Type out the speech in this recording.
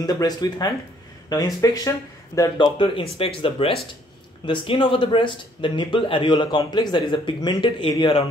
The breast with hand. Now inspection, the doctor inspects the breast, the skin over the breast, the nipple areola complex, that is a pigmented area around.